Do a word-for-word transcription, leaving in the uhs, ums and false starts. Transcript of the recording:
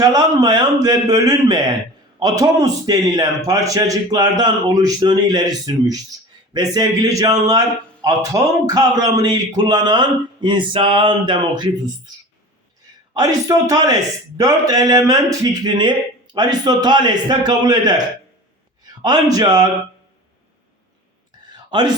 Parçalanmayan ve bölünmeyen atomus denilen parçacıklardan oluştuğunu ileri sürmüştür. Ve sevgili canlar, atom kavramını ilk kullanan insan Demokritus'tur. Aristoteles dört element fikrini Aristoteles de kabul eder. Ancak